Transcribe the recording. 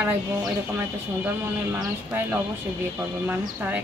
দাঁড়াইবো, এরকম একটা সুন্দর মনের মানুষ পাইলে অবশ্যই বিয়ে করবো। মানুষ তার।